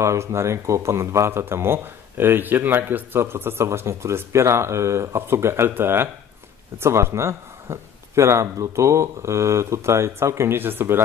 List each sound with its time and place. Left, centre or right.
0.0 s speech: right